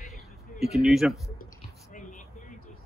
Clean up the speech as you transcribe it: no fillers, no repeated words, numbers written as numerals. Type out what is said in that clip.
You can use them.